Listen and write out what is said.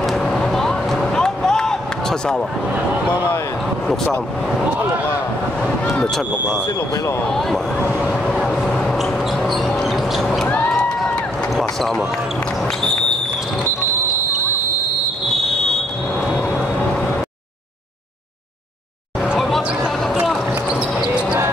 73啊。唔係。 63。 76啊。咪76啊。先6比6。唔係。83啊。